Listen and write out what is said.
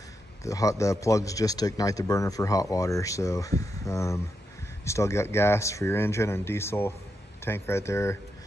The plugs just to ignite the burner for hot water. So you still got gas for your engine and diesel tank right there.